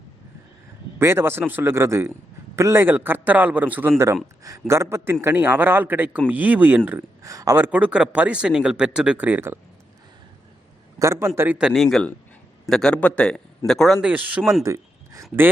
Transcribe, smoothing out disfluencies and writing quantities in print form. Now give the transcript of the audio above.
வேத வசனம் சொல்லுகிறது, பிள்ளைகள் கர்த்தரால் வரும் சுதந்திரம், கர்ப்பத்தின் கனி அவரால் கிடைக்கும் ஈவு என்று. அவர் கொடுக்கிற பரிசை நீங்கள் பெற்றிருக்கிறீர்கள். கர்ப்பம் தரித்த நீங்கள் இந்த கர்ப்பத்தை, இந்த குழந்தையை சுமந்து.